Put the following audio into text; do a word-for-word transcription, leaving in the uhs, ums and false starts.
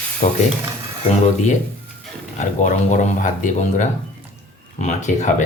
টকে কুমড়ো দিয়ে আর গরম গরম ভাত দিয়ে বন্ধুরা মাখিয়ে খাবে।